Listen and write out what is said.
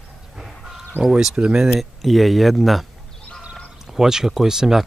Ovo ispred mene je jedna voćka koju sam ja